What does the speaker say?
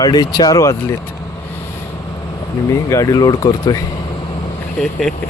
4:30 वाजलेत आणि मी गाडी लोड करतोय.